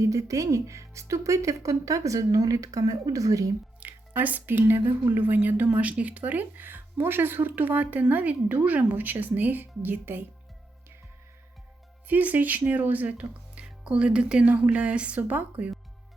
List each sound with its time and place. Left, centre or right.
0.0 s speech: right
3.8 s speech: right
12.0 s speech: right